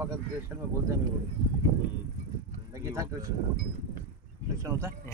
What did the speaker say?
Christian में बोलते हैं, मैं बोलता हूँ। मैं था क्रिश्चियन, क्रिश्चियन होता है।